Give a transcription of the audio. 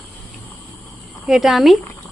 এটা আমি।